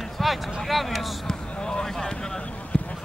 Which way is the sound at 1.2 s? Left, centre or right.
Left.